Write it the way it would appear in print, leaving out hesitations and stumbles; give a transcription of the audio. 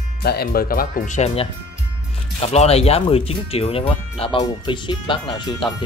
Đây, em mời các bác cùng xem nha. Cặp loa này giá 19 triệu nha các bác, đã bao gồm phí ship, bác nào sưu tầm thì.